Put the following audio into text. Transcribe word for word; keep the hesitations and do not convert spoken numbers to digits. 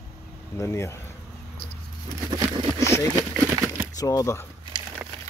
And then you shake it so all the